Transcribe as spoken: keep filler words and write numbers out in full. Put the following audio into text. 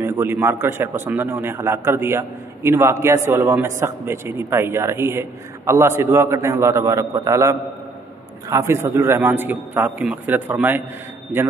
में गोली मारकर शरपसंदों ने उन्हें हलाक कर दिया। इन वाक़यात से उलमा में सख्त बेचैनी पाई जा रही है। अल्लाह से दुआ करते हैं, अल्लाह तबारक व तआला हाफिज़ फ़ज़लुर रहमान साहब की मग़फ़िरत फ़रमाए। जन्नत।